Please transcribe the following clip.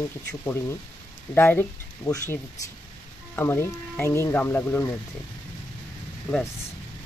কিছু করিনি, ডাইরেক্ট বসিয়ে দিচ্ছি আমার এই হ্যাঙ্গিং গামলাগুলোর মধ্যে, ব্যাস।